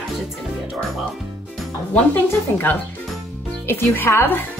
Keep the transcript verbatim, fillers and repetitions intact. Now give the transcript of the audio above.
It's gonna be adorable. One thing to think of, if you have